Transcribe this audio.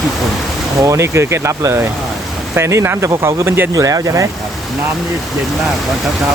ที่คน โอ้โหนี่คือเคล็ดลับเลย แต่นี่น้ำจากภูเขาคือมันเย็นอยู่แล้วใช่ไหม ครับน้ำนี่เย็นมากตอนเช้า